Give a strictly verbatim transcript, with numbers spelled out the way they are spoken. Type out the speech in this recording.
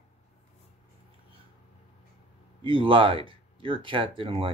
You lied. Your cat didn't like.